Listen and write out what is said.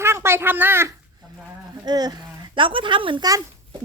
ช่างไปทำนา เออ เราก็ทำเหมือนกัน